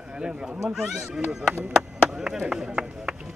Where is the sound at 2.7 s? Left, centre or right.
Centre.